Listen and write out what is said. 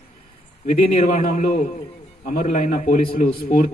విధి నిర్వహణలో అమరులైన పోలీసులు స్ఫూర్తి.